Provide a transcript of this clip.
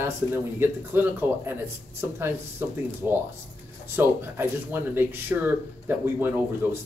And then when you get to clinical, and it's sometimes something's lost. So I just wanted to make sure that we went over those.